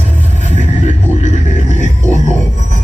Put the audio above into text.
നിന്റെ ഗുരുവിനെ നീ കൊന്നു.